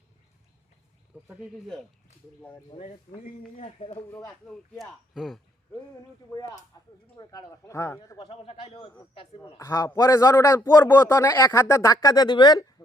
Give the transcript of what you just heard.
হ্যাঁ, পরে যখন ওটা পড়বো তখন এক হাত দিয়ে ধাক্কা দিয়ে দিবেন।